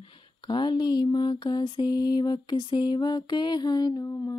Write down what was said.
काली माँ का सेवक सेवक हनुमान।